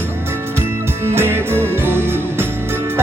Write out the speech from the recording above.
내 고리.